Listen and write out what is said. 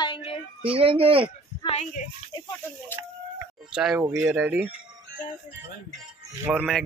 खाएंगे, पिएंगे, खाएंगे। एक फोटो। चाय हो गई है रेडी और मैं।